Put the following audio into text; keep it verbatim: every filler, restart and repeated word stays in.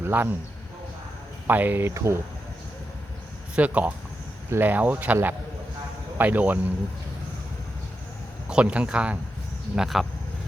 ลั่น ไปถูก เสื้อเกราะ แล้วฉลับ ไปโดน คนข้างๆนะครับ